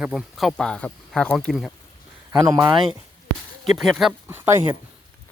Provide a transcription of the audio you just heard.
ครับผมเข้าป่าครับ หาของกินครับ หาหน่อไม้ เก็บเห็ดครับใต้เห็ด